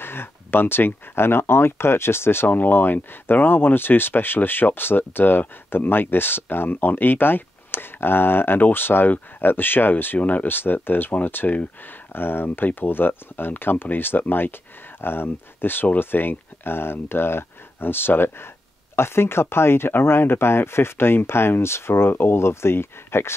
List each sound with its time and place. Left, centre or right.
0.0 s speech: left